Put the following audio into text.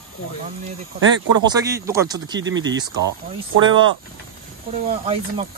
これ穂先とかちょっと聞いてみていいですか？これは会津マック。